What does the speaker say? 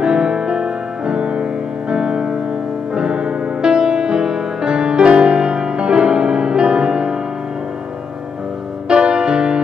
(no speech)